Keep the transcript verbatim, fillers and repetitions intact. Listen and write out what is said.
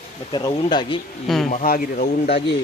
ಮತ್ತೆ ರೌಂಡ್ ಆಗಿ ಈ ಮಹಾಗಿರಿ ರೌಂಡ್ ಆಗಿ.